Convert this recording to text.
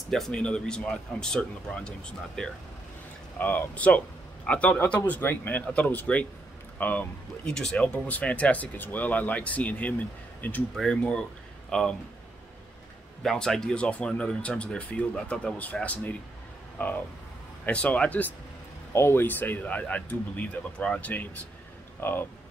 Definitely another reason why I'm certain LeBron James was not there. So I thought it was great, man. I thought it was great. Idris Elba was fantastic as well. I liked seeing him and Drew Barrymore bounce ideas off one another in terms of their field. I thought that was fascinating. And so I just always say that I do believe that LeBron James